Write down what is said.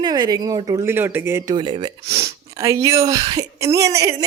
വരെ ഇങ്ങോട്ട് ഉള്ളിലോട്ട് കയറ്റൂല ഇവ. അയ്യോ, നീ എന്നെ.